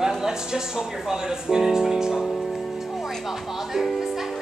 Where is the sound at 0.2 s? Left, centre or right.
Centre.